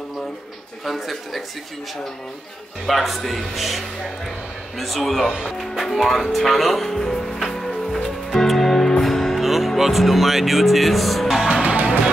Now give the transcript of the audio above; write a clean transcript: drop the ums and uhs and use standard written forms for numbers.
Man. Concept to execution, man. Backstage, Missoula, Montana. No, about to do my duties.